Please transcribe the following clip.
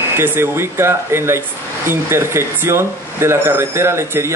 Que se ubica en la interjección de la carretera Lechería.